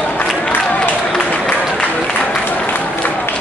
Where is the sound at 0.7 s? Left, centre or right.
Left.